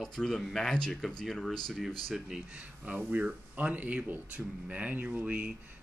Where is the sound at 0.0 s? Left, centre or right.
Centre.